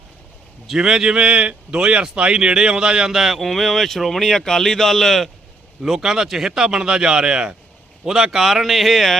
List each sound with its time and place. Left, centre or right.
0.8 s speech: right
3.1 s speech: centre
3.4 s speech: centre
5.8 s speech: centre; by 7.5 s right
8.0 s speech: centre
8.7 s speech: centre